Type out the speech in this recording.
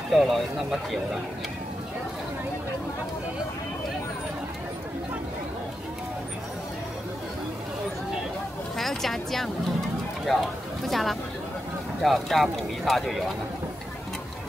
做了那么久了。还要加酱？要。不加了。要加补一下就完了。